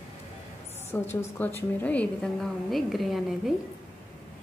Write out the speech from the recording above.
So చూసుకోవచ్చు మీరు, ఈ విధంగా ఉంది గ్రే అనేది.